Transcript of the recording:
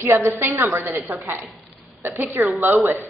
If you have the same number, then it's okay. But pick your lowest.